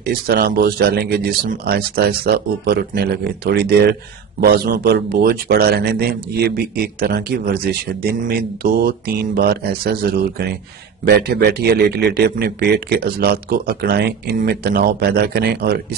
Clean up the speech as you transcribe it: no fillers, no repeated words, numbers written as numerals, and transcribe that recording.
इस तरह बोझ डालें कि जिस्म आहिस्ता आहिस्ता ऊपर उठने लगे। थोड़ी देर बाजुओं पर बोझ पड़ा रहने दें। ये भी एक तरह की वर्जिश है। दिन में 2-3 बार ऐसा ज़रूर करें। बैठे बैठे या लेटे लेटे अपने पेट के अज़लात को अकड़ाएं, इनमें तनाव पैदा करें और इस।